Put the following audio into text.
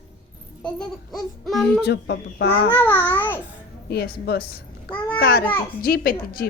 हे झोपा बाबा. येस, बस. कार आहे ती, जीप आहे ती, जीप.